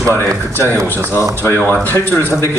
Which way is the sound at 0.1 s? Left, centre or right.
Left.